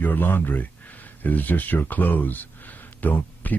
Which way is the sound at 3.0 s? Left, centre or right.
Left.